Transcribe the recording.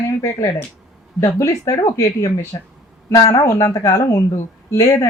ఏమి పీకలేడని. డబ్బులు ఇస్తాడు, ఒక ఏటీఎం మిషన్. నానా ఉన్నంతకాలం ఉండు, లేదా.